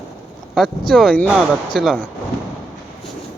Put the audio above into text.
ಹಚ್ಚು, ಇನ್ನೂ ಅದು ಹಚ್ಚಿಲ್ಲ.